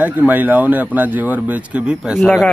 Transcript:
है कि महिलाओं ने अपना जेवर बेच के भी पैसा लगा।